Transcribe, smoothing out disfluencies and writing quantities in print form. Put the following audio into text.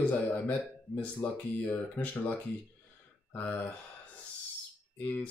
I met Miss Luckie, Commissioner Luckie,